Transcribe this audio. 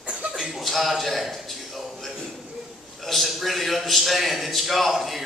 People's hijacked it, you know, but us that really understand it's God here.